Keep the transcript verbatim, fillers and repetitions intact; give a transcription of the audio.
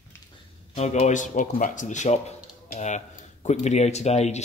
Hi guys, welcome back to the shop. Uh, quick video today, just